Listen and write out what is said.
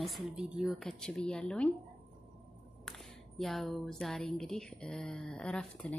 በሚመስል ቪዲዮ ከች ብያለሁኝ። ያው ዛሬ እንግዲህ እረፍት ነኝ።